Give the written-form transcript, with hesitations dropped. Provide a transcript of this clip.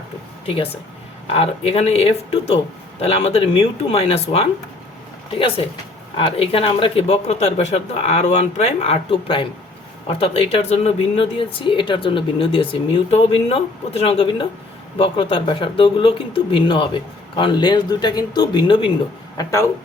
Two, ঠিক আছে। আর এখানে F2 তো, তাহলে আমাদের মিউ 2 মাইনাস 1, ঠিক আছে। আর এখানে আমরা কি বক্রতার ব্যাসার্ধ R1 prime R2 prime, অর্থাৎ এটার জন্য ভিন্ন দিয়েছি, এটার জন্য ভিন্ন দিয়েছি, মিউটাও ভিন্ন, প্রতিসরাঙ্ক ভিন্ন, বক্রতার ব্যাসার্ধগুলো কিন্তু ভিন্ন হবে, কারণ লেন্স দুইটা কিন্তু ভিন্ন ভিন্ন, একটাও।